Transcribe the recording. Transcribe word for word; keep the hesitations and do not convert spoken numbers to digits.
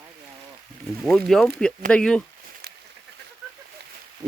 โอ้ยเดี๋ยวเปียกได้อยู่